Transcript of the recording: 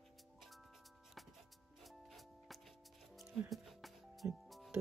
Like